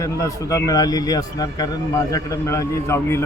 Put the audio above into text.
सुद्धा मिळालेली असणार, कारण माझ्याकडे मिळाली, जावलीला.